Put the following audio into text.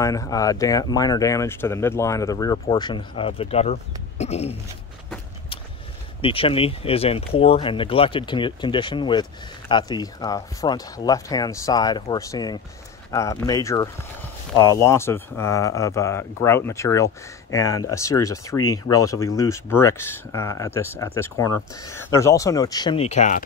Minor damage to the midline of the rear portion of the gutter. The chimney is in poor and neglected condition, with at the front left-hand side we're seeing major loss of grout material and a series of three relatively loose bricks at this corner. There's also no chimney cap.